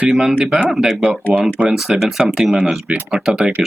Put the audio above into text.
মান দিবা, দেখবা 1.7 সামথিং মান আসবে, অর্থাৎ একের।